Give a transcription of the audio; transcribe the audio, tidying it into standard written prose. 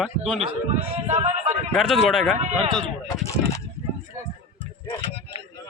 दोन्ही. घरचाच घोडा आहे का? घरचाच घोडा आहे.